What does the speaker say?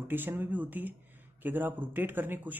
Rotation में भी होती है कि अगर आप रोटेट करने की कोशिश।